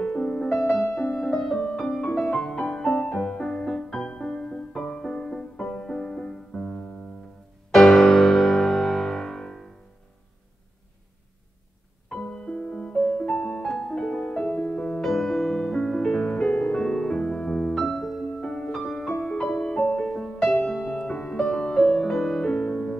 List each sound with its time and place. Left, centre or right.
0.0 s music: centre
7.7 s music: centre
12.2 s music: left
13.3 s music: centre
14.2 s music: left
15.0 s music: centre; by 16.8 s left
16.8 s music: centre
18.3 s music: centre
21.0 s music: centre